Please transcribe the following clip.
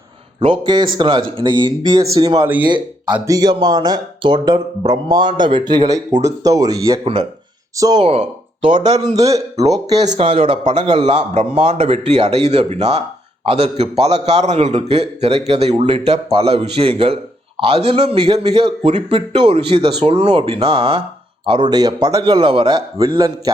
லோகேஷ் கனகராஜ் இன்னைக்கு இந்திய சினிமாலேயே அதிகமான தொடர் பிரம்மாண்ட வெற்றிகளை கொடுத்த ஒரு இயக்குனர். ஸோ தொடர்ந்து லோகேஷ் கனகராஜோட படங்கள்லாம் பிரம்மாண்ட வெற்றி அடையுது அப்படின்னா அதற்கு பல காரணங்கள் இருக்குது. திரைக்கதை உள்ளிட்ட பல விஷயங்கள். அதிலும் மிக மிக குறிப்பிட்டு ஒரு விஷயத்தை சொல்லணும் அப்படின்னா அவருடைய படங்களில் வர வில்லன்.